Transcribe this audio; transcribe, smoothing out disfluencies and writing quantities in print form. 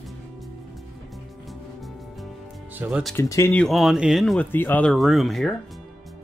So let's continue on in with the other room here.